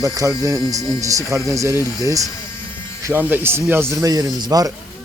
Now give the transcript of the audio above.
Karadeniz incisi Karadeniz Ereğli'deyiz. Şu anda isim yazdırma yerimiz var.